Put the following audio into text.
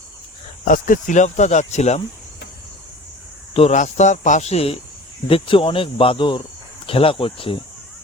আজকে চিলাপাতা যাচ্ছিলাম, তো রাস্তার পাশে দেখছি অনেক বাঁদর খেলা করছে।